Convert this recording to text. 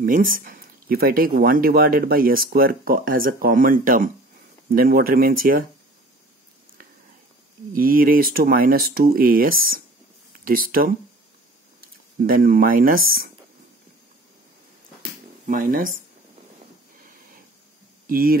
Means if I take 1 divided by s square as a common term, then what remains here? E raised to minus 2as, this term, then minus e